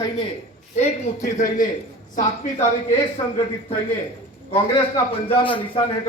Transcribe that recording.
થઈને, એક મુઠ્ઠી થઈને, 7મી તારીખે એક સંગઠિત થઈને કોંગ્રેસના પંજાના નિશાન હેઠળ.